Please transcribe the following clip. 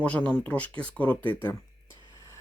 Може нам трошки скоротити.